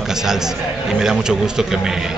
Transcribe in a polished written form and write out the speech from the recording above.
Casals, y me da mucho gusto que me